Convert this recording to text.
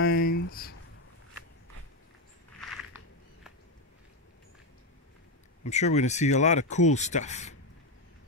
I'm sure we're going to see a lot of cool stuff.